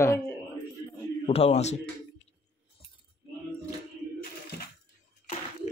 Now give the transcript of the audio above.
उठाओ वहाँ से।